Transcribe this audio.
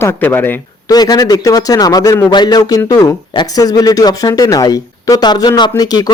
থাকতে পারে। তো এখানে দেখতে পাচ্ছেন আমাদের মোবাইলেও কিন্তু অ্যাক্সেসিবিলিটি অপশানটি নাই। তো তার জন্য আপনি কি